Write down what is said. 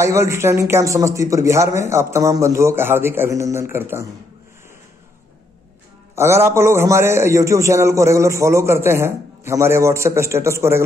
World training camp Samastipur Bihar में आप तमाम बंधुओं का हार्दिक अभिनंदन करता हूं। अगर आप लोग हमारे YouTube channel को रेगुलर फॉलो करते हैं, हमारे व्हाट्सएप स्टेटस को रेगुलर।